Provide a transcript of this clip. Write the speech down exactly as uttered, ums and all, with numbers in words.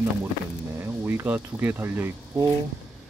있나 모르겠네. 오이가 두 개 달려 있고.